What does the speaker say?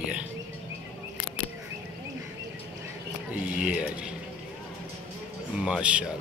ये है जी माशाअल्लाह।